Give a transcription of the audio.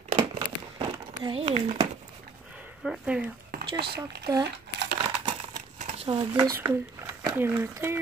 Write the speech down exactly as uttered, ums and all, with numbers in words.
That in right there, just like that. So this one in right there.